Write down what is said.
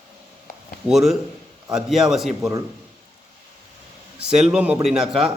ஒரு அத்தியாவசிய பொருள். செல்வம் அப்படின்னாக்கா.